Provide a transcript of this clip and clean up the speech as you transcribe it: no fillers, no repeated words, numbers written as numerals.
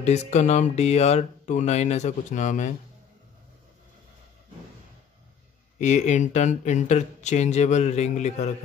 Disc का नाम DR29 ऐसा कुछ नाम है। ये इंटरचेंजेबल रिंग लिखा रखा।